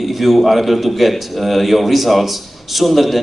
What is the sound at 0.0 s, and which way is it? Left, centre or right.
A man's voice, centre.